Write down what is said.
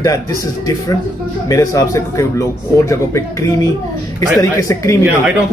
That this is different मेरे हिसाब से, क्योंकि लोग और जगहों पे क्रीमी इस तरीके से क्रीमी।